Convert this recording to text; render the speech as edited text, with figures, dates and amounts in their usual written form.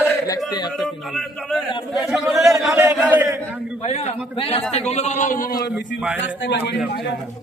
Next day after.